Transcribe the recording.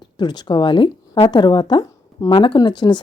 తుడుచుకోవాలి. ఆ తర్వాత మనకు నచ్చిన